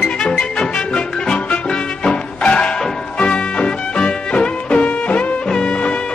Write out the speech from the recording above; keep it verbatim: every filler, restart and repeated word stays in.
(no speech)